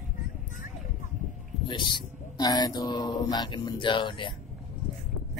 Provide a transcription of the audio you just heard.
Wis, nah itu makin menjauh dia.